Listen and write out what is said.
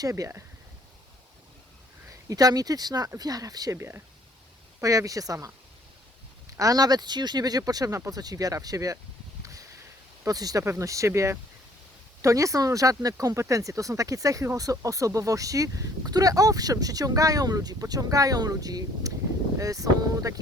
Siebie. I ta mityczna wiara w siebie pojawi się sama. A nawet ci już nie będzie potrzebna, po co ci wiara w siebie, po co ci ta pewność siebie. To nie są żadne kompetencje, to są takie cechy osobowości, które owszem, przyciągają ludzi, pociągają ludzi, są takimi.